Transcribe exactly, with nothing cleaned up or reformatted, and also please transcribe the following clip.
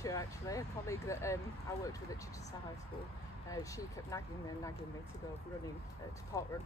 Actually, a colleague that um, I worked with at Chichester High School, uh, she kept nagging me and nagging me to go running uh, to parkrun.